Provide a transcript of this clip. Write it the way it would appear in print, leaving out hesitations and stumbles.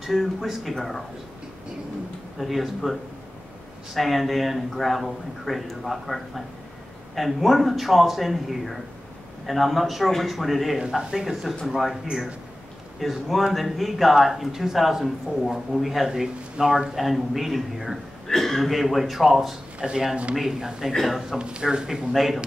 Two whiskey barrels that he has put sand in and gravel and created a rock garden plant. And one of the troughs in here, and I'm not sure which one it is, I think it's this one right here, is one that he got in 2004 when we had the NARG annual meeting here. And we gave away troughs at the annual meeting. I think some various people made them.